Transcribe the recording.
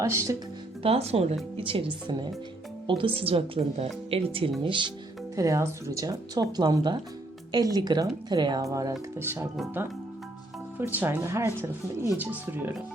Açtık. Daha sonra içerisine oda sıcaklığında eritilmiş tereyağı süreceğim. Toplamda 50 gram tereyağı var arkadaşlar burada. Fırçayla her tarafını iyice sürüyorum.